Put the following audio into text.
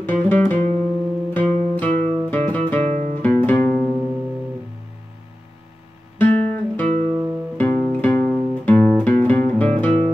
(no speech)